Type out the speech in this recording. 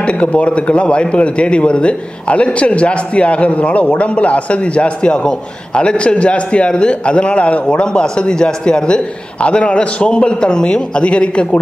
வெளிநாட்டுக்கு போகிறதுக்கெல்லாம் வாய்ப்புகள் தேடி வருது. அலைச்சல் ஜாஸ்தி ஆகிறதுனால உடம்புல அசதி ஜாஸ்தி ஆகும். அலைச்சல் ஜாஸ்தி ஆகுது, அதனால் உடம்பு அசதி ஜாஸ்தி ஆகுது, அதனால் சோம்பல் தன்மையும் அதிகரிக்கக்கூடிய.